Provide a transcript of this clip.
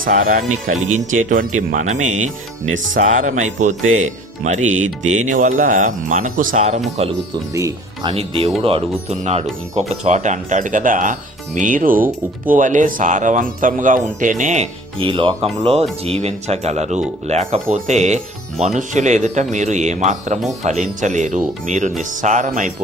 సారాన్ని కలిగించేటువంటి మనమే నిస్సారమైపోతే మరి దేనివల్ల మనకు సారము కలుగుతుంది అని దేవుడు అడుగుతున్నాడు. ఇంకొక చోట అంటాడు కదా, మీరు ఉప్పు వలె సారవంతంగా ఉంటేనే ఈ లోకంలో జీవించగలరు, లేకపోతే మనుష్యుల ఎదుట మీరు ఏమాత్రము ఫలించలేరు, మీరు నిస్సారమైపో.